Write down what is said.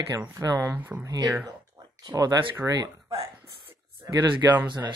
I can film from here. Oh, that's great. Get his gums and his.